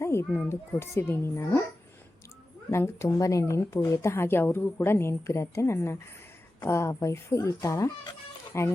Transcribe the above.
ಇದನ್ನೊಂದು ಕೊಡಿಸಿದ್ದೀನಿ ನಾನು. ನಂಗೆ ತುಂಬಾ ನೆನಪು ಉಳಿಯುತ್ತೆ, ಹಾಗೆ ಅವ್ರಿಗೂ ಕೂಡ ನೆನಪಿರತ್ತೆ ನನ್ನ ವೈಫು ಈ ಥರ. ಆ್ಯಂಡ್.